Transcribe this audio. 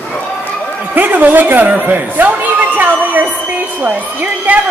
Look at the look on her face. Don't even tell me you're speechless. You're never.